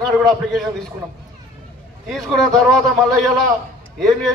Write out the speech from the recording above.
నాడు కూడా అప్లికేషన్ తీసుకున్నాం. తీసుకున్న తర్వాత మళ్ళీ ఇలా ఏం